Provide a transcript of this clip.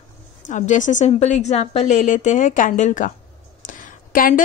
अब जैसे simple example ले लेते हैं कैंडल का। कैंडल।